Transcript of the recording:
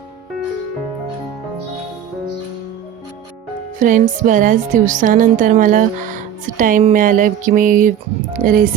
Friends, बऱ्याच दिवसानंतर मला टाईम मिळाला की मी.